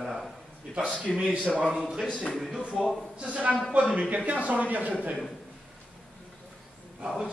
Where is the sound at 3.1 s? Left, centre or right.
Right.